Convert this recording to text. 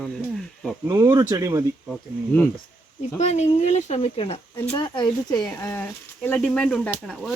100 ചെടി മതി. ഇപ്പൊ നിങ്ങൾ ശ്രമിക്കണം, എന്താ ഇത് ചെയ്യാ, എല്ലാ ഡിമാൻഡ് ഉണ്ടാക്കണം.